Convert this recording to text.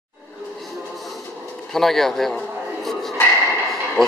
편하게 하세요.